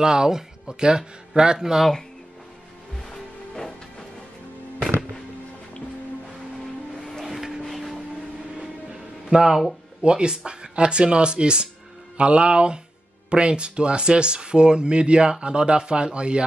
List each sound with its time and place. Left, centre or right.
0.0 s speech: centre
7.0 s music: centre
7.2 s a sound: centre
9.3 s speech: centre